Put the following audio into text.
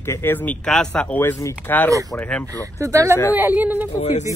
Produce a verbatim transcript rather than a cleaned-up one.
Que es mi casa o es mi carro, por ejemplo. ¿Tú estás hablando de alguien en específico?